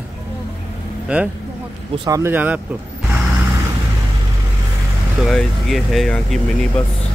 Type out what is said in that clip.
है वो सामने जाना है आपको। तो गाइस ये है यहाँ की मिनी बस।